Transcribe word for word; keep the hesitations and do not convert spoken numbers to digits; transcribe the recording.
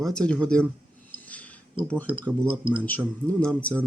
двадцять годин, ну, похибка була б менша. Ну, нам це